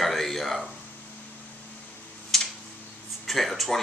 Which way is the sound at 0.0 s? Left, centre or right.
Centre.